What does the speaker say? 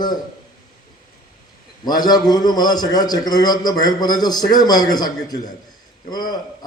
माझ्या गुरुनं मला सगळ्या चक्रव्यूहातनं बाहेर पडायचा सगळे मार्ग सांगितलेले आहेत. त्यामुळं.